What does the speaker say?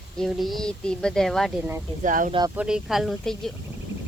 એવડી ઈ તી બધાય વાઢી નાખી. જો આવડો આ પડી ખાલું થઈ ગયું.